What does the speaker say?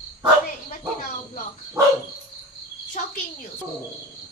ಅದೇ ಇವತ್ತಿನ vlog, shocking news.